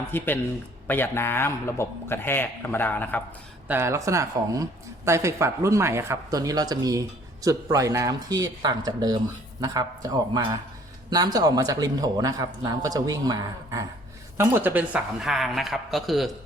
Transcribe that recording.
ที่เป็นประหยัดน้ำระบบกระแทกธรรมดานะครับ แต่ลักษณะของไตรเฟกฟัดรุ่นใหม่อะครับ ตัวนี้เราจะมีจุดปล่อยน้ำที่ต่างจากเดิมนะครับ จะออกมา น้ำจะออกมาจากริมโถนะครับ น้ำก็จะวิ่งมา ทั้งหมดจะเป็น 3 ทางนะครับ ก็คือ